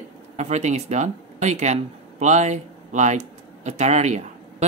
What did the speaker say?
Everything is done. Now you can play like a Terraria.